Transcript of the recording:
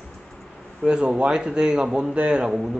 그래서 화이트데이가 뭔데? 라고 묻는.